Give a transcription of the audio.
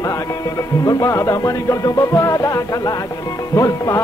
ಸ್ವಲ್ಪ ಮಣಿಗಳು. ಸ್ವಲ್ಪ.